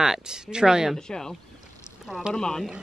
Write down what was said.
At Trillium. The show. Put them on.